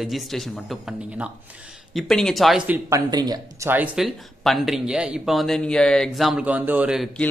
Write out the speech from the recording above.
Registration மட்டும் பண்ணீங்கன்னா. இப்போ நீங்கள் சாய்ஸ் ஃபில் பண்ணுறீங்க. இப்போ வந்து நீங்கள் எக்ஸாம்பிளுக்கு வந்து ஒரு கீழ்.